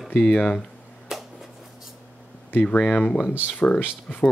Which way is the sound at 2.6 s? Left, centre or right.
Left.